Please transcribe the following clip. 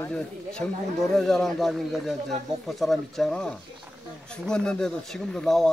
전국 노래자랑 다닌 거, 목포 사람 있잖아. 죽었는데도 지금도 나와.